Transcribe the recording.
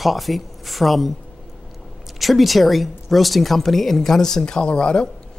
Coffee from Tributary Roasting Company in Gunnison, Colorado.